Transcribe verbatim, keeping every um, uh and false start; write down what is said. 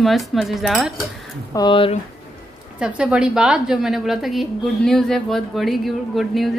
मस्त मज़ेदार। और सबसे बड़ी बात जो मैंने बोला था कि गुड न्यूज़ है, बहुत बड़ी गुड न्यूज़।